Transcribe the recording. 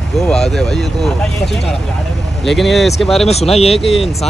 वो बात है भाई ये तो। लेकिन ये इसके बारे में सुना ये है कि ये इंसान।